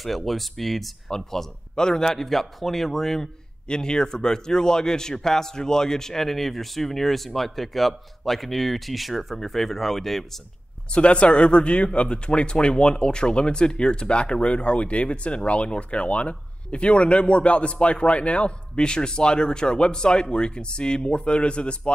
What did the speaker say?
At low speeds, unpleasant. But other than that, you've got plenty of room in here for both your luggage, your passenger luggage, and any of your souvenirs you might pick up, like a new t-shirt from your favorite Harley-Davidson. So that's our overview of the 2021 Ultra Limited here at Tobacco Road Harley-Davidson in Raleigh, North Carolina. If you want to know more about this bike right now, be sure to slide over to our website where you can see more photos of this bike.